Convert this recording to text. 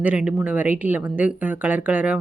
வந்து 2, 3 வெரைட்டியில் வந்து கலர் கலராக.